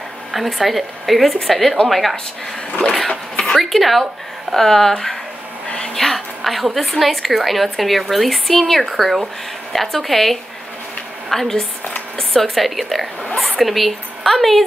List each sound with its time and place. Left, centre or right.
0.3 s a woman's voice: centre
3.1 s a sound: left
3.6 s a woman's voice: centre
4.6 s speech: centre
5.9 s a sound: centre
6.9 s a woman's voice: centre